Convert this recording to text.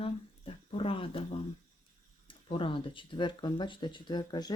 Так, порада вам. Порада. Четверка, бачите, четверка.